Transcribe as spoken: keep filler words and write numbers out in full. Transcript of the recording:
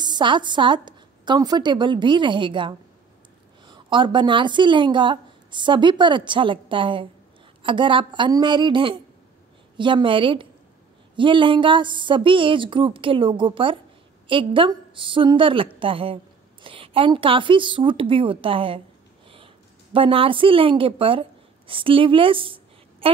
साथ साथ कंफर्टेबल भी रहेगा। और बनारसी लहंगा सभी पर अच्छा लगता है। अगर आप अनमैरिड हैं या मैरिड, ये लहंगा सभी एज ग्रुप के लोगों पर एकदम सुंदर लगता है एंड काफ़ी सूट भी होता है। बनारसी लहंगे पर स्लीवलेस।